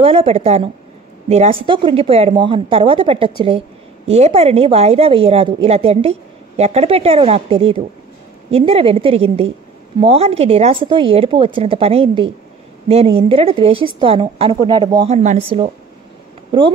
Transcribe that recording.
బీరువాలో పెడతాను. నిరాశతో కృంగిపోయాడు మోహన్. తర్వాత పెట్టొచ్చులే, ఏ పనిని వాయిదా వెయ్యరాదు. ఇలా తెండి, ఎక్కడ పెట్టారో నాకు తెలియదు. ఇందిర వెనుతిరిగింది. మోహన్కి నిరాశతో ఏడుపు వచ్చినంత పనైంది. నేను ఇందిరను ద్వేషిస్తాను అనుకున్నాడు మోహన్ మనసులో. రూమ్.